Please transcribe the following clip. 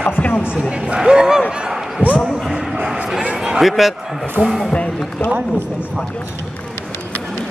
Afghaanse wind. De Saluki. Whippet. En daar komt bij de Duivelsbeshuis.